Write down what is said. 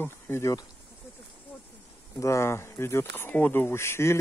Ведет. Да, ведет к входу в ущелье.